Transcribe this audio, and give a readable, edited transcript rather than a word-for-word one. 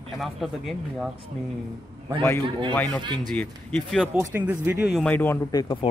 And after the game, he asked me, why not King G8? If you are posting this video, you might want to take a photo.